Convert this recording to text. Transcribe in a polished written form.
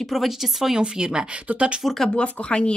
I prowadzicie swoją firmę, to ta czwórka buław, kochani,